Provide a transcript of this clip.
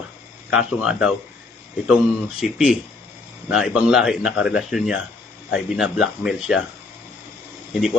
Kaso nga daw, itong si P na ibang lahi na karelasyon niya ay bina-blackmail siya. Hindi ko